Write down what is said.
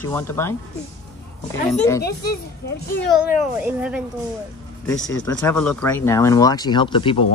You want to buy? Okay, I think this is $50 or $11. This is, let's have a look right now, and we'll actually help the people.